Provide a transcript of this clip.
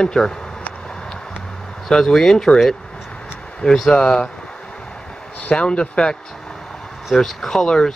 Enter. So as we enter it, there's a sound effect, there's colors.